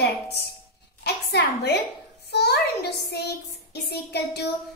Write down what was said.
Example, 4 into 6 is equal to